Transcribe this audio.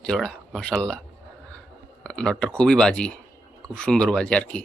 জোড়া, মাশাল্লাহ। নটটার খুবই বাজি, খুব সুন্দর বাজি আর কি।